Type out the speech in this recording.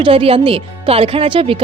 पुजारी यांनी कारखान्याच्या विकास.